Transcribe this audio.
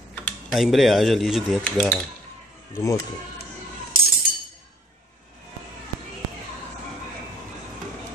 A embreagem ali de dentro do motor.